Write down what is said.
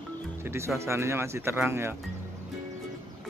Jadi suasananya masih terang ya.